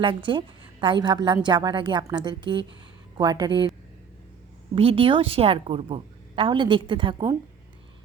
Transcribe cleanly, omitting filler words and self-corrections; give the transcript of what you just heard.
লাগছে, তাই ভাবলাম যাবার আগে আপনাদেরকে কোয়ার্টারের ভিডিও শেয়ার করব। তাহলে দেখতে থাকুন।